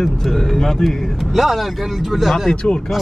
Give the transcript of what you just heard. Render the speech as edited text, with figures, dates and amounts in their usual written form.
انت معطيه. لا لا، كان الجبل معطي tour.